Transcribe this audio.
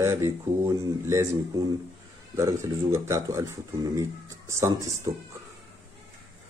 بيكون لازم يكون درجة اللزوجة بتاعته 1800 سنتي ستوك.